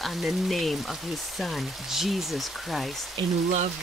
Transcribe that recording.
on the name of his Son, Jesus Christ, and love